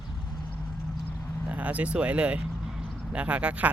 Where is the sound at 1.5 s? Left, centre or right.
Right.